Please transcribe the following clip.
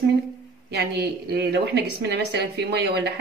يعني لو إحنا جسمنا مثلا فيه مية ولا حاجة.